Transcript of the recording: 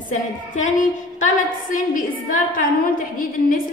السند الثاني، قامت الصين بإصدار قانون تحديد النسل.